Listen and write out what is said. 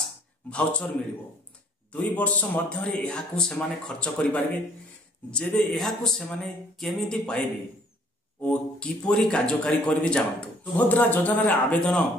Voucher ମିଳିବ। 2 ବର୍ଷ ମଧ୍ୟରେ ଏହାକୁ ସେମାନେ ଖର୍ଚ୍ଚ କରିପାରିବେ। ଯେବେ ଏହାକୁ ସେମାନେ କେମିତି ପାଇବେ ଓ କିପରି କାର୍ଯ୍ୟକାରୀ କରିବେ ଜାଣନ୍ତୁ। ସୁଭଦ୍ରା ଯୋଜନାରେ ଆବେଦନ।